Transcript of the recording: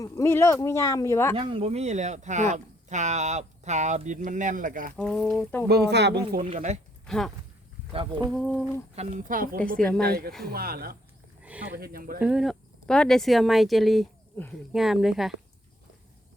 มีเลิกมียามอยู่วะ ยังบ่มีแล้วถ้าดินมันแน่นแล้วก็ โอ้ต้อง เบิ่งฟ้าเบิ่งฝนก่อนได้ ฮะ ครับผม โอ้ คันฟ้าฝน ได้เสื้อใหม่ บ่เป็นใจก็คือว่าแล้วเข้าไปเฮ็ดหยังบ่ได้ เออเนาะเปิดได้เสื้อใหม่เจลีงามเลยค่ะ